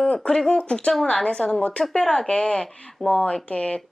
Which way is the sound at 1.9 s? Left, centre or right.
Left.